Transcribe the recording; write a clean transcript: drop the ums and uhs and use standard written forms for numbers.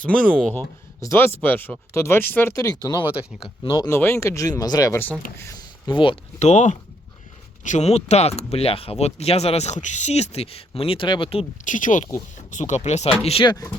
З минулого, з 21-го, то 24 рік, то нова техніка. Новенька джинма з реверсом. Вот. То чому так, бляха? От я зараз хочу сісти, мені треба тут чечотку, сука, плясати. І ще.